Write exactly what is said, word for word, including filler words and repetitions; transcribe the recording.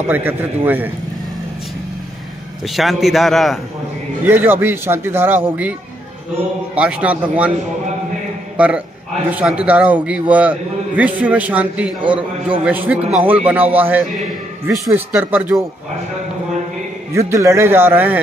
पर एकत्रित हुए हैं। तो शांति धारा, ये जो अभी शांति धारा होगी पार्श्वनाथ भगवान पर जो शांति धारा होगी वह विश्व में शांति और जो वैश्विक माहौल बना हुआ है, विश्व स्तर पर जो युद्ध लड़े जा रहे हैं।